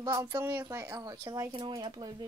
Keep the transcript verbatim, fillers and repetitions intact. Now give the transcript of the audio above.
But I'm filming with my, oh, because I can only upload videos.